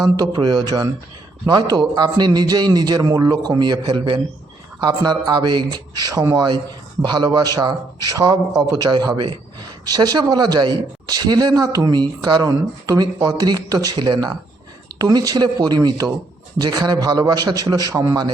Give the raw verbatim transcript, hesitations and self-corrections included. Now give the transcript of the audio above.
প্রয়োজন, নয়তো আপনি নিজেই নিজের মূল্য কমিয়ে ফেলবেন। আপনার আবেগ, সময়, ভালোবাসা সব অপচয় হবে। শেষে বলা যায়, ছিলে না তুমি কারণ তুমি অতিরিক্ত ছিলে না, তুমি ছিলে পরিমিত, যেখানে ভালোবাসা ছিল সম্মানের।